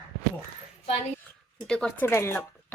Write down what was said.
എന്നിട്ട് കുറച്ച് വെള്ളം.